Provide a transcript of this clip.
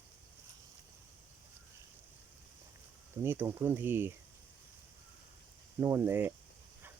ตรงนี้ตรงพื้นที่ โน่น